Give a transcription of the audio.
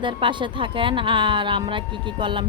পাশে থাকেন আর আমরা কি কি করলাম।